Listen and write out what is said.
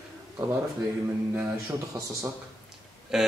طب عرفني من شو تخصصك؟